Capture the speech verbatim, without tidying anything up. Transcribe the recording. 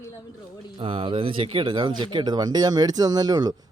Kilometre ഓടി. ആ, അതൊന്ന് ചെക്ക് ചെയ്യട്ടെ, ഞാൻ ചെക്ക് ചെയ്യട്ടെ. വണ്ടി ഞാൻ മേടിച്ച് തന്നല്ലേ ഉള്ളൂ.